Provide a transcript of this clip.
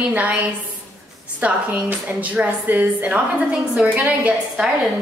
Nice stockings and dresses and all kinds of things. So we're gonna get started.